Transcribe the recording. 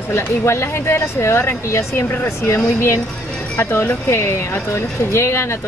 Igual la gente de la ciudad de Barranquilla siempre recibe muy bien a todos los que llegan, a todos.